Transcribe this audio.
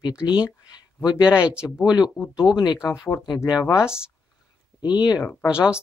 Петли. Выбирайте более удобный и комфортный для вас. И, пожалуйста,